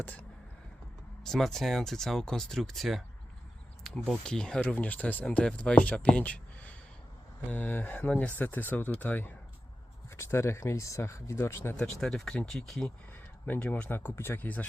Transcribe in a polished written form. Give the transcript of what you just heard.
Wzmacniający całą konstrukcję. Boki również to jest MDF 25. No niestety są tutaj w czterech miejscach widoczne te cztery wkręciki. Będzie można kupić jakieś.